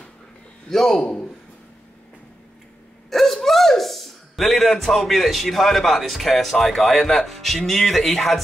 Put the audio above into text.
Yo, it's blessed. Lily then told me that she'd heard about this KSI guy and that she knew that he had